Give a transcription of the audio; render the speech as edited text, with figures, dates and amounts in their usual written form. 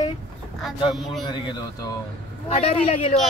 आमच्या मूळ घरी गेलो होतो. अडारीला गेलो.